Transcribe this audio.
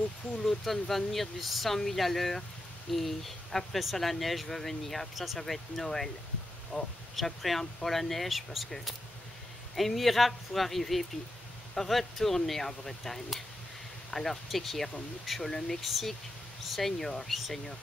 Beaucoup, l'automne va venir du 100 000 à l'heure et après ça, la neige va venir. Après ça, ça va être Noël. Oh, j'appréhende pas la neige parce que un miracle pour arriver puis retourner en Bretagne. Alors, te quiero mucho le Mexique, Señor, Señor.